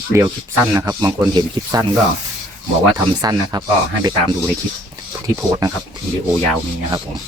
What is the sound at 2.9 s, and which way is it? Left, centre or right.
Speech, centre.